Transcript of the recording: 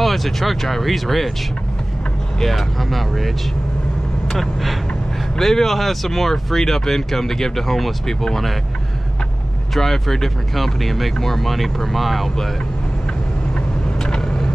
Oh, it's a truck driver. He's rich. Yeah, I'm not rich. Maybe I'll have some more freed up income to give to homeless people when I drive for a different company and make more money per mile, but